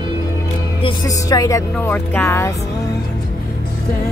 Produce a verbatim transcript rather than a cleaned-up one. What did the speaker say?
This is straight up north, guys.